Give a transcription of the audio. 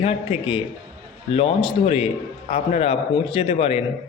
ঘাট থেকে লঞ্চ ধরে আপনারা পৌঁছে যেতে পারেন।